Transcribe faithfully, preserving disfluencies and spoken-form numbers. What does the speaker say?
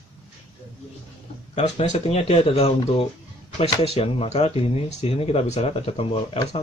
Karena sebenarnya settingnya dia adalah untuk PlayStation, maka di sini, di sini kita bisa lihat ada tombol L satu.